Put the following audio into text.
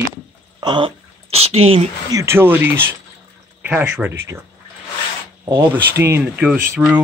Steam Utilities cash register. All the steam that goes through.